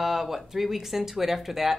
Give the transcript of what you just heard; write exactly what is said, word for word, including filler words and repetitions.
Uh, what, three weeks into it after that,